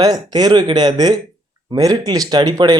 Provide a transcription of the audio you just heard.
தேர்வு கிடையாது, merit list அடிப்படையில்.